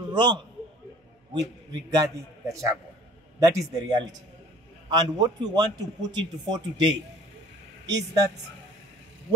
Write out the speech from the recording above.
Wrong with Rigathi Gachagua. That is the reality. And what we want to put into fore today is that.